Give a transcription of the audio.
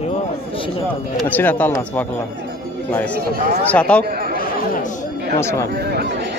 هادشي اللي عطا الله تبارك الله. الله يسخر. شحال عطاوك؟ 12.